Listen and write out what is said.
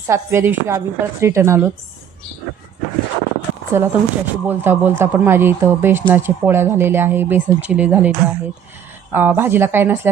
सातव्या दिवशी आम्ही परत रिटर्न आलो. चला, तुमच्याशी बोलता बोलता पण माझ्या इथं बेसनाचे पोळ्या झालेल्या आहे, बेसन चिले झालेले आहेत. भाजीला काय नसल्या.